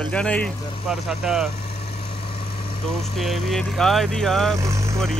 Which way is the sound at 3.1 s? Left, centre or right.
Centre.